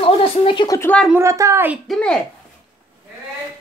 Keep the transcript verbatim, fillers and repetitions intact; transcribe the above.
Odasındaki kutular Murat'a ait değil mi? Evet.